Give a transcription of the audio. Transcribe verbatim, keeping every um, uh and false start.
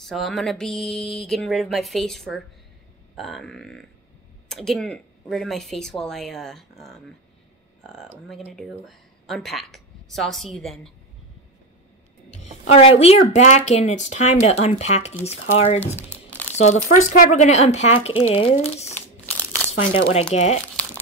So I'm gonna be getting rid of my face for, um, getting rid of my face while I, uh, um, uh, what am I gonna do? Unpack. So I'll see you then. All right, we are back and it's time to unpack these cards. So the first card we're gonna unpack is, let's find out what I get.